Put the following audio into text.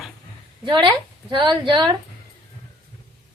ঝড়ে ঝল ঝড়।